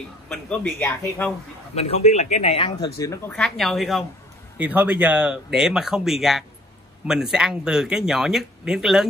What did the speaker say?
Mình có bị gạt hay không? Mình không biết là cái này ăn thật sự nó có khác nhau hay không. Thì thôi bây giờ để mà không bị gạt, mình sẽ ăn từ cái nhỏ nhất đến cái lớn.